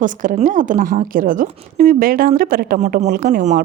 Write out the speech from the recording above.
ಅದನ್ನು ಹಾಕಿರೋದು. ನಿಮಗೆ ಬೇಡ ಅಂದರೆ ಬರೀ ಟೊಮೊಟೊ ಮೂಲಕ ನೀವು.